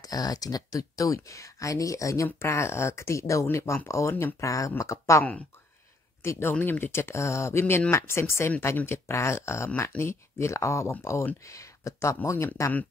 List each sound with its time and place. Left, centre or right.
0.0 s speech: left
2.3 s speech: left
6.2 s speech: left